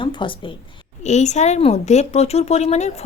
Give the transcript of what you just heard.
Phosphate. এই সারের মধ্যে প্রচুর পরিমাণে।